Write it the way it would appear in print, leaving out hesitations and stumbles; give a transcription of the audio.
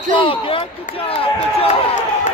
Ball, Garrett. Good job. Good job.